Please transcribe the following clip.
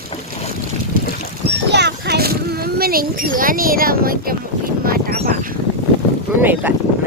อยากให้มันไม่หนิงถืออันนี้แล้วมันจะบินมาจับอ่ะ มันไม่บะ